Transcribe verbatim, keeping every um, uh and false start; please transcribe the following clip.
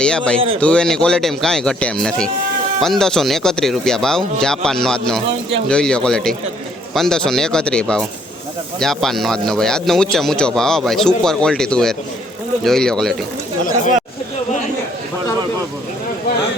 યા ભાઈ, તુવેરની ક્વોલિટીમાં કાંઈ ઘટે એમ નથી. પંદરસો ને એકત્રીસ રૂપિયા ભાવ જાપાનનો આજનો. જોઈ લ્યો ક્વોલિટી, પંદરસો ને એકત્રીસ ભાવ જાપાનનો આજનો ભાઈ. આજનો ઊંચા ઊંચો ભાવ હો ભાઈ. સુપર ક્વોલિટી તુવેર, જોઈ લ્યો ક્વોલિટી.